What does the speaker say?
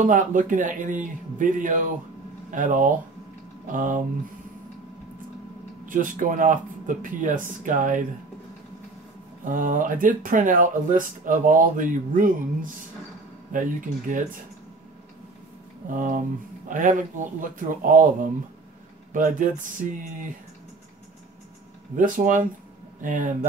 Not looking at any video at all. Just going off the PSGuide. I did print out a list of all the runes that you can get. I haven't looked through all of them, but I did see this one and